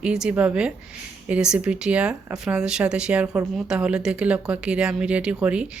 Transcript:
ইজিভাবে এই রেসিপিটি আপনাদের সাথে শেয়ার করবো। তাহলে দেখে লক্ষ্য কিরে আমি রেডি করি।